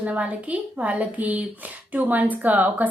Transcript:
వాళ్ళకి 2 మంత్స్కి ఒక.